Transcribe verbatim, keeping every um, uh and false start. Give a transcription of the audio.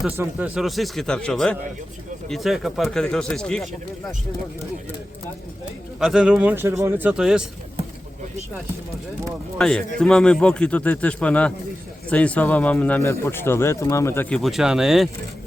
To są te rosyjskie tarczowe. I co, jaka parka tych rosyjskich? A ten Rumun czerwony, co to jest? A je. Tu mamy boki, tutaj też pana Stanisława mamy namiar pocztowy. Tu mamy takie bociany.